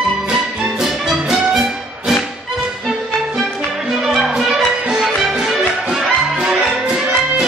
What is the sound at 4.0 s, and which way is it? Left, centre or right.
Music, centre.